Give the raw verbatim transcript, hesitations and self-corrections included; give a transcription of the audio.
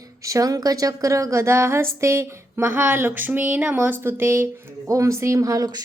शंखचक्र गदाहस्ते महालक्ष्मी नमस्तुते. ओम श्री महालक्ष्मी.